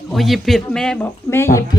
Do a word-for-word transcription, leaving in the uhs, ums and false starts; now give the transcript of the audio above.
โอ้หยิบผิดแม่บอกแม่หยิบผิด